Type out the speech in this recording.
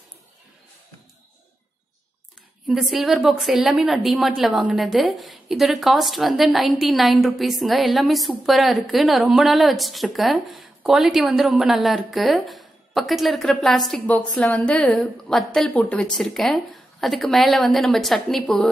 இந்த silver box எல்லாமே நான் டிமார்ட்ல வாங்கினது. இதோட காஸ்ட் வந்து 99 ருபீஸுங்க. எல்லாமே சூப்பரா இருக்கு. நான் ரொம்ப நாளா வச்சுட்டு இருக்கேன். குவாலிட்டி வந்து ரொம்ப நல்லா இருக்கு. பக்கத்துல இருக்கிற பிளாஸ்டிக் பாக்ஸ்ல வந்து வத்தல் போட்டு வச்சிருக்கேன். அதுக்கு மேல வந்து நம்ம சட்னி.